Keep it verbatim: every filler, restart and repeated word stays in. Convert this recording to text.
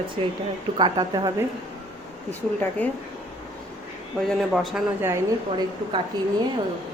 আছে, এটা একটু কাটাতে হবে ত্রিশূলটাকে, ওই জন্য বসানো যায়নি, পরে একটু কাটিয়ে নিয়ে।